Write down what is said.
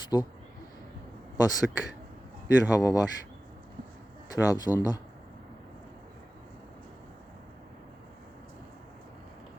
Basık bir hava var Trabzon'da.